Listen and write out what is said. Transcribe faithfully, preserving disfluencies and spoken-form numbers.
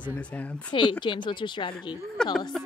In his hands. Hey, James, what's your strategy? Tell us.